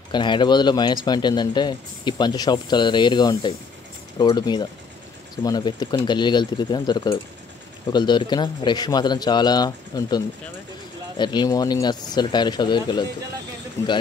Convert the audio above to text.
కానీ హైదరాబాద్లో minus point ఏంటంటే ఈ పంచర్ షాప్ చాలా రేర్గా ఉంటాయి రోడ్డు మీద. సో మనం వెతుక్కుని గల్లీ గల్లీ తిరిగితే దొరకదు. ఒకవేళ దొరికినా రష్ మాత్రం చాలా ఉంటుంది. ఎర్లీ మార్నింగ్ అస్సలు టైర్ షాప్ దగ్గరికి వెళ్ళొద్దు.